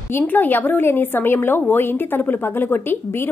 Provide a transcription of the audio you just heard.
ఇంట్లో ఎవరూ లేని సమయంలో ఓ ఇంటి తలుపులు పగలగొట్టి బీరువా.